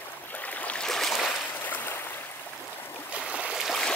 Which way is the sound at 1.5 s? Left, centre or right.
Left.